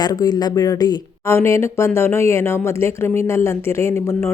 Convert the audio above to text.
ಯಾರಿಗೂ ಇಲ್ಲ ಬಿಡಿ. ಅವನೇನಕ್ಕೆ ಬಂದವನೋ ಏನೋ, ಮೊದಲೇ ಕ್ರಿಮಿನಲ್ ಅಂತೀರಿ. ನಿಮ್ಮನ್ನ.